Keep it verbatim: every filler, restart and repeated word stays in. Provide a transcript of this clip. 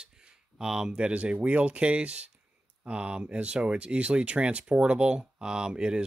Um, that is a wheeled case, um, and so it's easily transportable. Um, it is.